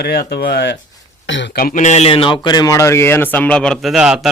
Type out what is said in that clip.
ಅಥವಾ ಕಂಪನಿಯಲ್ಲಿ ನೌಕರಿ ಮಾಡೋರಿಗೆ ಏನು ಸಂಬಳ ಬರ್ತದೆ ಆ ಥರ.